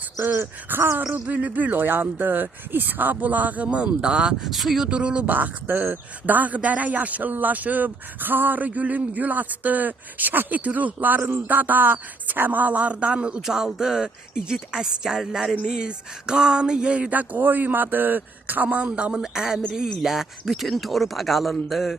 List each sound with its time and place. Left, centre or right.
0.3 s speech: right
1.3 s speech: right
4.4 s speech: centre
4.9 s speech: centre
13.4 s speech: centre